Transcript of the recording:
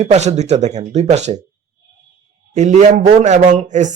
পাশে দুইটা দেখেন, দুই পাশে ইলিয়াম বোন এবং।